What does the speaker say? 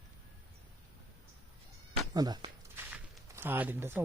അതാ ആടിന്റെ.